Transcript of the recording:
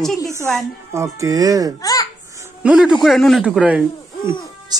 Watching this one. Okay. No need to cry, no need to cry.